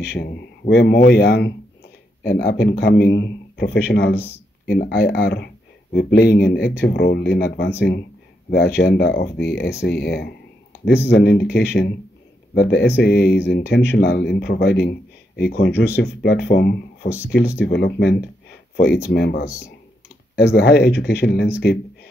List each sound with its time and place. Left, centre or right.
0.1 s speech: left
19.1 s speech: left